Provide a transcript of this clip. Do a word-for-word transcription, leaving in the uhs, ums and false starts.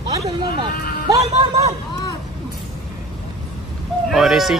और इसी।